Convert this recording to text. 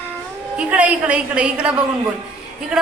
इकडे इकडे इकडे इकडे बघून बोल, इकडे.